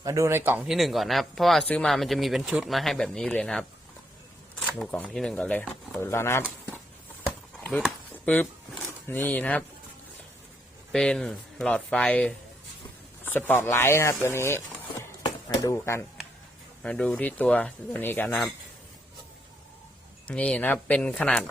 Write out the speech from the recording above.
มาดูในกล่องที่หนึ่งก่อนนะครับ เพราะว่าซื้อมามันจะมีเป็นชุดมาให้แบบนี้เลยนะครับ ดูกล่องที่หนึ่งก่อนเลยเปิดแล้วนะครับ ปึ๊บปึ๊บ นี่นะครับ เป็นหลอดไฟสปอตไลท์นะครับตัวนี้ มาดูกัน มาดูที่ตัวนี้กันนะครับ นี่นะครับเป็นขนาด